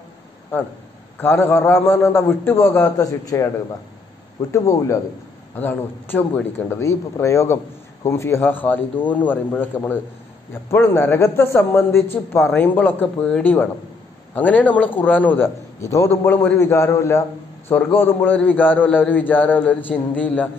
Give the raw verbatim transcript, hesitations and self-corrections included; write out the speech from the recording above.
ആണ്. കാരണം ഹറാമ എന്താ? വിട്ടുപോകാത്ത ശിക്ഷയാണ് എന്നാ, വിട്ടുപോകില്ല അത്. അതാണ് ഏറ്റവും പേടിക്കേണ്ടത്. ഈ പ്രയോഗം ഹും ഫിഹ ഖാലിദൂൻ എന്ന് പറയുമ്പോഴൊക്കെ നമ്മൾ എപ്പോഴും നരകത്തെ സംബന്ധിച്ച് പറയുമ്പോഴൊക്കെ പേടി വേണം. അങ്ങനെയാണ് നമ്മൾ ഖുർആൻ ഓതുക. ഇതോതുമ്പോഴും ഒരു വികാരമില്ല, സ്വർഗ്ഗം ഓതുമ്പോഴും ഒരു വികാരമില്ല, ഒരു വിചാരമില്ല, ഒരു ചിന്തയില്ല.